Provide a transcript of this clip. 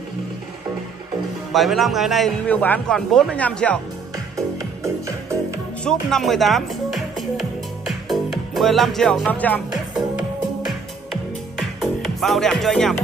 75 ngày nay Miu bán còn 45 triệu. Súp 518 15 triệu 500. Bao đẹp cho anh em.